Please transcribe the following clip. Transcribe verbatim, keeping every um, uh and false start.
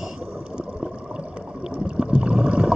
(no speech)